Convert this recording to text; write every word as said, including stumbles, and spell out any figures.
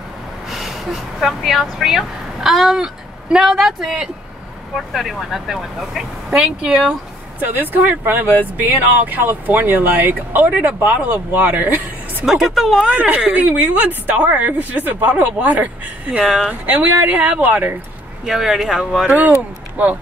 Something else for you? Um, no, that's it. four thirty-one at the window, okay? Thank you. So this car in front of us, being all California-like, ordered a bottle of water. So, Look at the water! I mean, we would starve, just a bottle of water. Yeah. And we already have water. Yeah, we already have water. Boom. Well,